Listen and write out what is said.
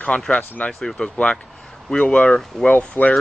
Contrasted nicely with those black wheel well flares.